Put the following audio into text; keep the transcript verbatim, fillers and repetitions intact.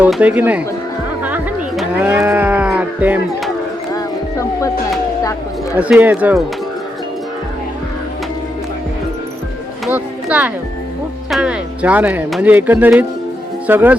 होतंय की नाही? हा, टेम्प्ट. संपत नाही, टाकून. कशी आहे चव? मस्त आहे, खूप छान आहे. छान आहे. म्हणजे एकंदरीत सगळं.